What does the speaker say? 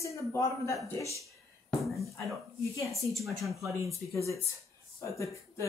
In the bottom of that dish, and you can't see too much on Clawdeen's because it's the